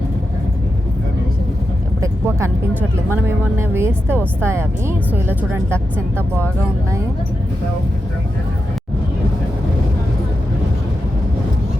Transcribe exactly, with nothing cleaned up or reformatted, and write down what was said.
ఇప్పుడు ఎక్కువ కనిపించట్లేదు. మనం ఏమన్నా వేస్తే వస్తాయి అవి. సో ఇలా చూడండి, డక్స్ ఎంత బాగా ఉన్నాయి.